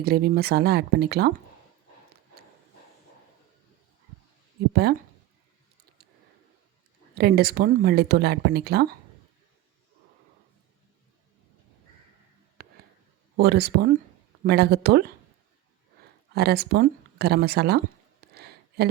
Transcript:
Gravy masala add பண்ணிக்கலாம். இப்போ 2 spoon மல்லித்தூள் ஆட் பண்ணிக்கலாம். 1 ஸ்பூன் மிளகுத்தூள், அரை ஸ்பூன் கரம் மசாலா.